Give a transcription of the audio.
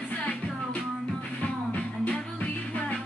Psycho on the phone. I never leave well.